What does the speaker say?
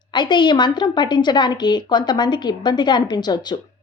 అయితే ఈ మంత్రం పఠించడానికి కొంతమందికి ఇబ్బందిగా అనిపించవచ్చు.